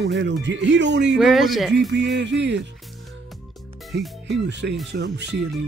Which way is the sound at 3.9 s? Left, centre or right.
Right.